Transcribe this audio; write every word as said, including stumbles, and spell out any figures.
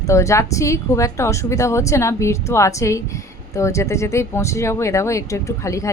তো যাচ্ছি, খুব একটা অসুবিধা হচ্ছে না, ভিড় তো আছেই। তো যেতে যেতেই পৌঁছে যাবো। এ দেখো একটু একটু খালি খালি।